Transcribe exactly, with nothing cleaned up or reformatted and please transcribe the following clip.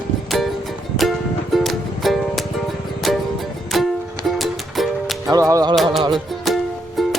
हळू हळू हळू हळू हळू.